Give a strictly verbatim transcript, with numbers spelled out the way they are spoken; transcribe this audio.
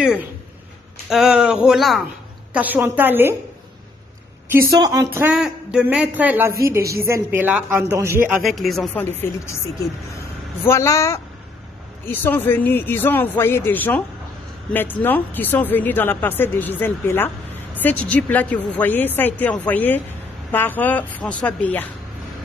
Euh, Roland Kachouantale, qui sont en train de mettre la vie de Gisèle Mpela en danger avec les enfants de Félix Tshisekedi. Voilà, ils sont venus, ils ont envoyé des gens maintenant qui sont venus dans la parcelle de Gisèle Mpela. Cette jeep-là que vous voyez, ça a été envoyé par euh, François Beya.